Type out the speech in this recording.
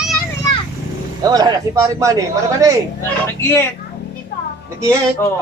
Eh, wala na si Pare Manny. Pare Manny! Nag-ihit. Nag-ihit. Oo.